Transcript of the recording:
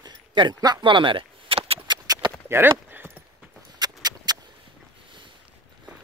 Gyerünk, na, valamerre. Gyerünk!